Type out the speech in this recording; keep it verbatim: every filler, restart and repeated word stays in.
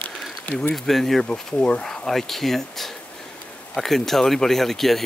Hey, we've been here before. I can't, I couldn't tell anybody how to get here.